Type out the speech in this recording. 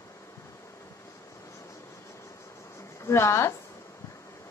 Grass.